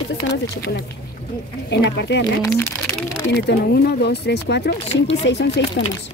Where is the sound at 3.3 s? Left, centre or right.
Left.